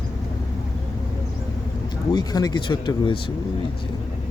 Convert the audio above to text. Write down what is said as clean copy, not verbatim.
ওইখানে কিছু একটা রয়েছে, ওই যে।